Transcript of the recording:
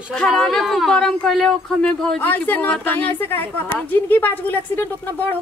खराबे कुकरम कइले ओखमे भौजी की ऐसे न कहीं, ऐसे काहे कहता? जिंदगी बाज गुल, एक्सीडेंट उतना बड़।